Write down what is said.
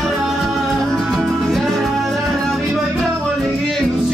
Viva y bravo, alegría, ilusión.